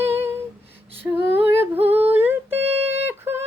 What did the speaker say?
সুর ভুলতে।